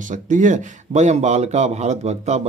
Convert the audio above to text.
सकती है। वयम बालका भारत भक्ता।